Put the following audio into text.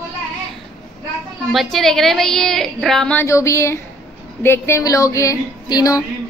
बच्चे देख रहे हैं भाई ये ड्रामा जो भी है, देखते हैं व्लॉग ये तीनों।